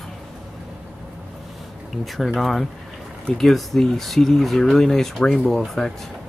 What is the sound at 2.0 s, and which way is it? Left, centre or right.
Speech, centre.